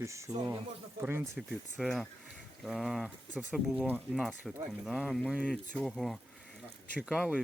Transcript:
Що в принципі це все було наслідком. Да? Ми цього чекали.